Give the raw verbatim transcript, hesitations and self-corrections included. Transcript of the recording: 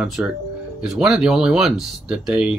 Concert is one of the only ones that they